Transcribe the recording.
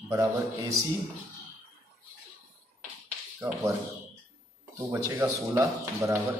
बराबर AC का वर्ग, तो बचेगा 16 बराबर।